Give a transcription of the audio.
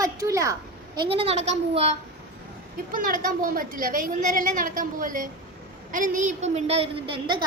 പറ്റൂല. എങ്ങനെ നടക്കാൻ പോവാ? ഇപ്പം നടക്കാൻ പോകാൻ പറ്റില്ല, വൈകുന്നേരമല്ലേ നടക്കാൻ പോവല്ലേ. അതിന് നീ ഇപ്പം മിണ്ടാതിരുന്നിട്ട് എന്താ?